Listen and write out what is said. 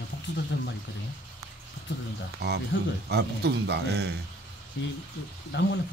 복두던 말이 있거든요. 복두든다. 아, 흙을. 아, 복돋운다. 예. 이 나무는.